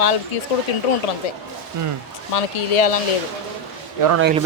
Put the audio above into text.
వాళ్ళు తీసుకుని తింటూ ఉంటారు అంతే. మనకి ఇయ్యాలని లేదు. ఎవరైనా.